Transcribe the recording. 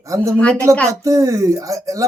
அந்த மினிட்ல பார்த்து எல்லாம்.